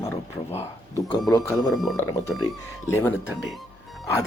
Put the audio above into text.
ప్రభా, దుఃఖంలో కలవరంలో ఉన్నారేమో తండ్రి, లేవనెత్తండి.